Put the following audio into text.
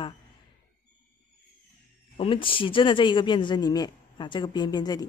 我们起针的这一个辫子针里面啊，这个边边这里。